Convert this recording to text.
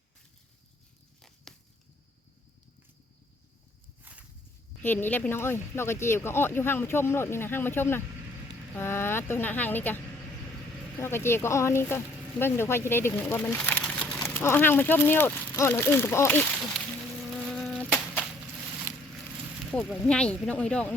เห็นอีแล้วพี่น้องเอ้ย ดอกกระเจียวก็อ้ออยู่ห้างมาชมโลดนี่นะ ห้างมาชมนะ ตัวน่ะห้างนี่กะ ดอกกระเจียวก็อ้อนี่ก็ เบิ่งเดี๋ยวค่อยจะได้ดึงว่ามันอ้อห้างมาชมนี่โลด อ้อดอกอื่นก็บ่อ้ออีก โคตรว่าใหญ่พี่น้องเอ้ย ดอก